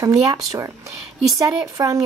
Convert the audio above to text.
From the App Store. You set it from